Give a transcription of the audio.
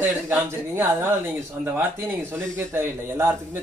எடுத்து காமிச்சிருக்கீங்க. அதனால நீங்க அந்த வார்த்தையை நீங்க சொல்லிருக்கவே தேவையில்லை, எல்லாத்துக்குமே.